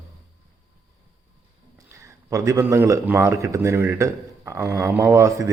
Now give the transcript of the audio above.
പ്രതിബന്ധങ്ങൾ മാറിക്കിട്ടുന്നതിന് വേണ്ടിയിട്ട് അമാവാസി.